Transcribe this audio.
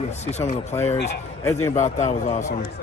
See some of the players. Everything about that was awesome.